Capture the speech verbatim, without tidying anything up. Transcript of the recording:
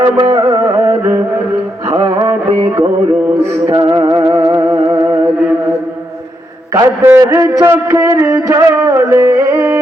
আমার হবে গোরস্থান। কাদের চোখের জলে।